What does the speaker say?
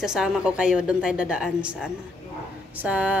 Sasama ko kayo, doon tayo dadaan sa ano, sa